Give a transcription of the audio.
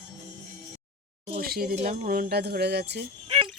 বসিয়ে দিলাম, উনুনটা ধরে গেছে।